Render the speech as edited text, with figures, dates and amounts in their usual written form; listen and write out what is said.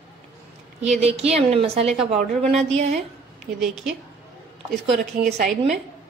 ये देखिए हमने मसाले का पाउडर बना दिया है। ये देखिए, इसको रखेंगे साइड में।